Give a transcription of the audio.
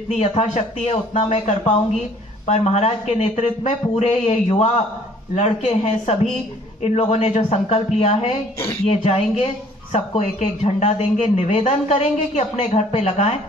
जितनी यथाशक्ति है उतना मैं कर पाऊंगी, पर महाराज के नेतृत्व में पूरे ये युवा लड़के हैं सभी, इन लोगों ने जो संकल्प लिया है ये जाएंगे, सबको एक एक झंडा देंगे, निवेदन करेंगे कि अपने घर पे लगाएं।